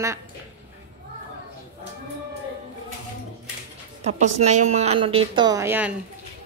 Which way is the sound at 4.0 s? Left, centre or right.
Right.